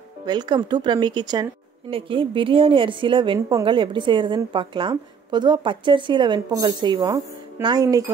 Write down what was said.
Welcome to Prami kitchen. இன்றைக்கி பிரியாணி அரிசியில் வெண்பொங்கல் எப்படி செய்கிறதுன்னு பார்க்கலாம். பொதுவாக பச்சரிசியில் வெண்பொங்கல் செய்வோம். நான் இன்றைக்கி